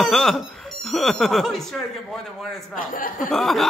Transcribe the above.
Oh, he's trying to get more than one in his mouth.